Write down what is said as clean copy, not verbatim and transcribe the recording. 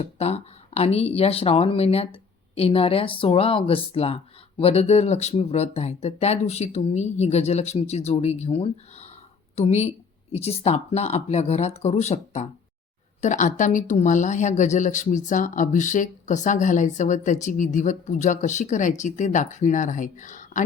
शकता. आणि या श्रावण महिन्यात येणाऱ्या 16 ऑगस्टला वरदलक्ष्मी व्रत आहे, तर त्या दिवशी तुम्ही ही गजलक्ष्मीची जोडी घेऊन तुम्ही हिची स्थापना आपल्या घरात करू शकता. तर आता मी तुम्हाला ह्या गजलक्ष्मीचा अभिषेक कसा घालायचा व त्याची विधिवत पूजा कशी करायची ते दाखविणार आहे. आणि